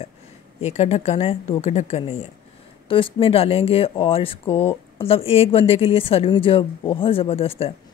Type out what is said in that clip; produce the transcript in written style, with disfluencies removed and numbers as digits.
एक का ढक्कन है, दो के ढक्कन नहीं है। तो इसमें डालेंगे और इसको मतलब एक बंदे के लिए सर्विंग जो बहुत ज़बरदस्त है।